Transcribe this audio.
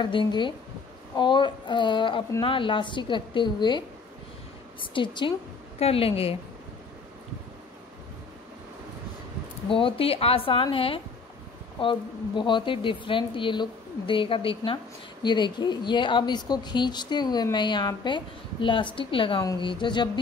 कर देंगे और अपना इलास्टिक रखते हुए स्टिचिंग कर लेंगे। बहुत ही आसान है और बहुत ही डिफरेंट ये लुक देगा, देखना। ये देखिए, ये अब इसको खींचते हुए मैं यहाँ पे इलास्टिक लगाऊंगी। तो जब भी